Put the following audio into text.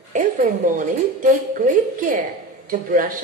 Every morning, take great care to brush.